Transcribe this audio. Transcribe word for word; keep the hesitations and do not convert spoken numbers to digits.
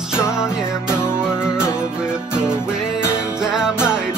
Strong in the world with the wind at my